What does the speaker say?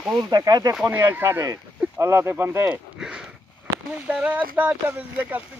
سکول تے قاعدے کونی اڄ ساݙے، اللہ دے بندے۔ ملدا رہے، ادھا چا مل جے۔